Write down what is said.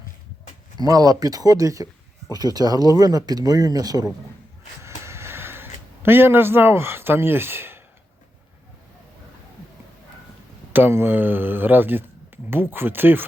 Мала підходить ось ця горловина під мою м'ясорубку. Ну, я не знав, там є різні букви, цифри.